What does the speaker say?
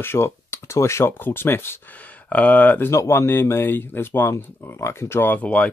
toy shop called Smyths. There's not one near me. There's one I can drive away.